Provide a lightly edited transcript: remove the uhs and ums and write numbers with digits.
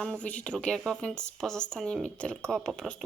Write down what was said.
Zamówić drugiego, więc pozostanie mi tylko po prostu.